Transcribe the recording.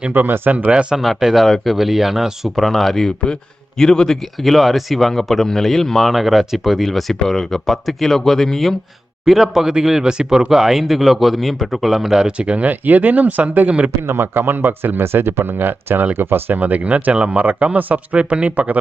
Information, ration அட்டைதாரருக்கு வெளியான சூப்பரான அறிவிப்பு. 20 கிலோ அரிசி வாங்கப்படும் நிலையில் மாநகராட்சி பகுதியில் வசிப்பவர்களுக்கு 10 கிலோ கோதுமையும் பிற பகுதிகளில் வசிப்பவருக்கு 5 கிலோ கோதுமையும் பெற்றுக்கொள்ளலாம் என்று அறிவிச்சிருக்காங்க. ஏதேனும் சந்தேகம் இருப்பின் நம்ம கமெண்ட் பாக்ஸில் மெசேஜ் பண்ணுங்க. சேனலுக்கு ஃபர்ஸ்ட் டைம் வந்தீங்கன்னா சேனலை மறக்காம சப்ஸ்கிரைப் பண்ணி பக்கத்தில்.